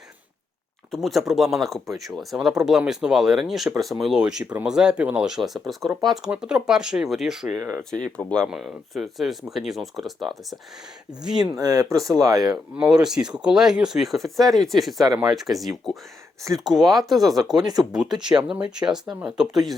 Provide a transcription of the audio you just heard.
Тому ця проблема накопичувалася. Вона проблема існувала і раніше, при Самойловичі, і при Мазепі, вона лишилася при Скоропадському, і Петро І вирішує цією проблемою, цим механізмом скористатися. Він присилає малоросійську колегію своїх офіцерів, і ці офіцери мають вказівку слідкувати за законністю, бути чемними і чесними. Тобто